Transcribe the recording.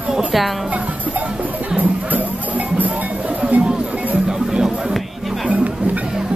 Udang.